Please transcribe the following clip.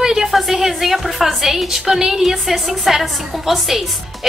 Eu iria fazer resenha por fazer e, tipo, eu nem iria ser sincera assim com vocês.